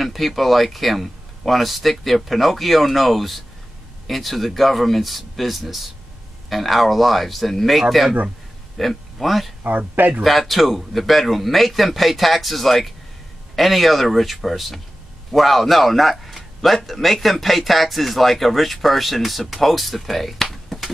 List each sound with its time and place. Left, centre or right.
0.0 s speech: centre
9.6 s speech: right
10.2 s speech: centre